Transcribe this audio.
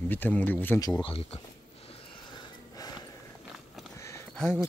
밑에 물이 우선적으로 가게끔. 아이고.